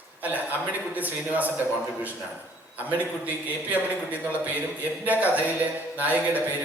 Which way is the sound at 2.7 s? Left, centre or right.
Right.